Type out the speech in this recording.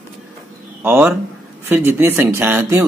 और फिर जितनी संख्याएं होती हैं।